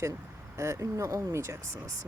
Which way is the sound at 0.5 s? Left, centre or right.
Right.